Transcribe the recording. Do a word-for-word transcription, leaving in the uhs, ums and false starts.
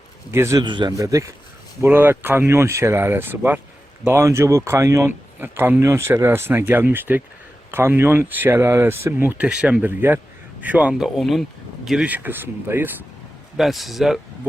Gezi düzenledik. Burada Kanyon Şelalesi var. Daha önce bu kanyon kanyon şelalesine gelmiştik. Kanyon Şelalesi muhteşem bir yer. Şu anda onun giriş kısmındayız. Ben size bu